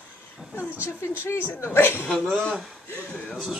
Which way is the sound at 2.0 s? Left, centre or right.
Centre.